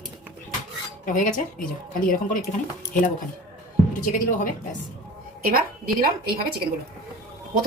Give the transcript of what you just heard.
এটা হয়ে গেছে। এই যে খালি এরকম করে একটুখানি হেলাবো, খালি একটু চেপে দিলেও হবে, ব্যাস। এবার দিয়ে দিলাম এইভাবে চিকেনগুলো।